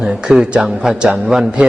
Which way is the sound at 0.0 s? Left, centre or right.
Centre.